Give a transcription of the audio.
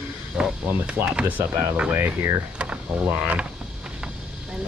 Well, let me flop this up out of the way here. Hold on.